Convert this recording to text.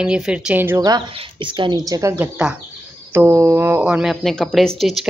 ये फिर चेंज होगा इसका नीचे का गत्ता। तो और मैं अपने कपड़े स्टिच।